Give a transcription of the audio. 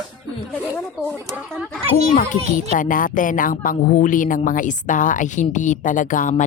Kung makikita natin ang panghuli ng mga isda ay hindi talaga.